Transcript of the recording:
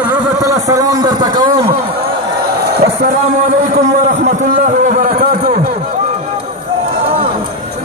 زه تله سلام درته کوم. السلام علیکم ورحمت الله وبرکاته.